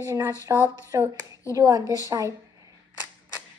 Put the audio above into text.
Are not soft, so you do on this side.